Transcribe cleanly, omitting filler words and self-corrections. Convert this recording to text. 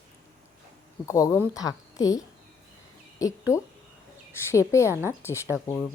গরম থাকতেই একটু শেপে আনার চেষ্টা করব।